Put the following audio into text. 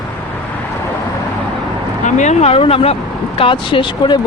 আমি আর হারুন আমরা কাজ শেষ করে।